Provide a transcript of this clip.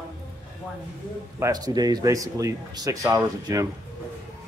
Last 2 days, basically 6 hours of gym.